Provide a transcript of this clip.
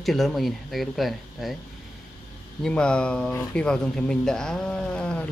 Rất lớn mọi người này, đây cái đúc này này, đấy. Nhưng mà khi vào rừng thì mình đã.